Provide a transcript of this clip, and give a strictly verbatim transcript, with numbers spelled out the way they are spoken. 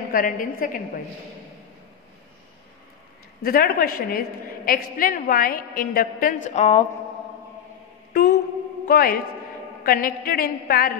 Current in second coil. The third question is, explain why inductance of two coils connected in parallel.